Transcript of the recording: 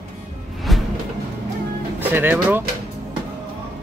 Cerebro.